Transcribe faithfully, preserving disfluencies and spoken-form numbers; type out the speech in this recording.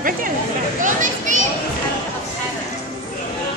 Right there.